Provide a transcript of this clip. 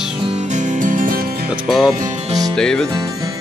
That's Bob. This is David.